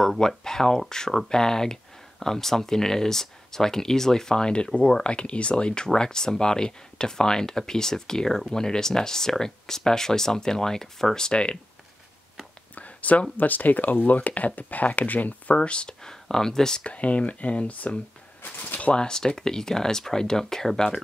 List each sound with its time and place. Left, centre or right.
0.4 s speech: centre
11.2 s speech: left
12.7 s a sound: left
13.4 s speech: left
15.5 s speech: left
16.8 s speech: left
18.4 s a sound: left
18.9 s speech: centre